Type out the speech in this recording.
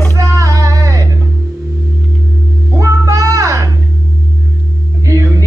Side. Woman, you